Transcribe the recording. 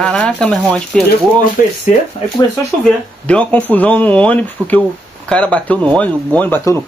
Caraca, meu irmão, a gente pegou. Eu comprei um PC, aí começou a chover. Deu uma confusão no ônibus, porque o cara bateu no ônibus, o ônibus bateu no